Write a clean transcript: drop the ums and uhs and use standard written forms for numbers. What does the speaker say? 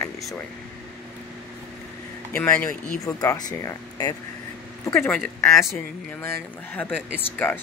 Sorry. The man of evil gossip. If because when acid, the man of habit is.